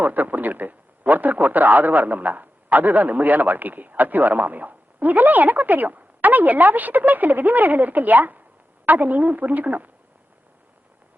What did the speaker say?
ஒருத்தர் புரிஞ்சுக்கிட்டு ஒருத்தருக்கு ஒருத்தர் ஆதரவா இருந்தோம்னா அதுதான் நிம்மதியான வாழ்க்கைக்கு அஸ்திவாரமா அமையும். இதெல்லாம் எனக்கும் தெரியும். ஆனா எல்லா விஷயத்துக்குமே சில விதிமுறைகள் இருக்கு இல்லையா? அதை நீங்களும் புரிஞ்சுக்கணும்.